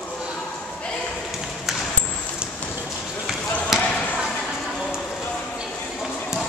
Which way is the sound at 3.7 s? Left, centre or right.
Centre.